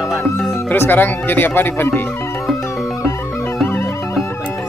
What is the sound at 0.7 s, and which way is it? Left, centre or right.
Speech, left.